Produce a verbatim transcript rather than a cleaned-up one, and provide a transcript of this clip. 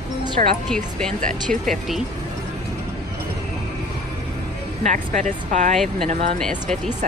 Start off few spins at two fifty. Max bet is five, minimum is fifty cents.